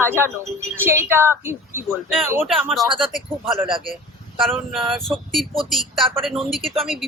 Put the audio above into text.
সাজানো, সেইটা কি কি বলবেন? হ্যাঁ, ওটা আমার সাজাতে খুব ভালো লাগে, কারণ শক্তির প্রতীক। তারপরে নন্দীকে তো আমি।